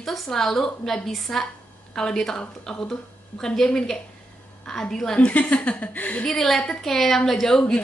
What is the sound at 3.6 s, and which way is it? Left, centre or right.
A woman's voice, centre.